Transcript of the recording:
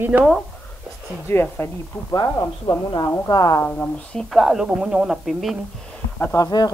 Bino studio ya Fally Ipupa, bamosusu bamona yango kaka na mosika, lelo bomoni yango na pembeni à travers.